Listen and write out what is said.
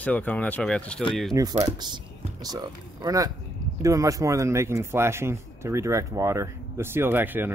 Silicone, that's why we have to still use Nuflex. So we're not doing much more than making flashing to redirect water. The seal is actually under.